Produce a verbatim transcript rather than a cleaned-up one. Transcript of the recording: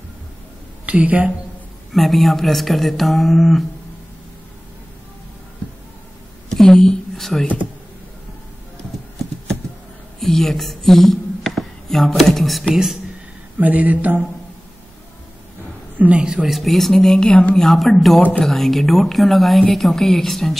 ठीक है, मैं भी यहाँ प्रेस कर देता हूँ E sorry E X E, यहाँ पर I think space मैं दे देता हूँ, नहीं सॉरी स्पेस नहीं देंगे हम, यहाँ पर डॉट लगाएंगे। डॉट क्यों लगाएंगे? क्योंकि ये एक्सटेंशन।